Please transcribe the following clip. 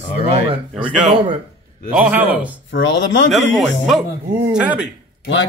All right. Here we go. Moment. All Hallows. For all the monkeys. Nether Void. Moat. Tabby. Black.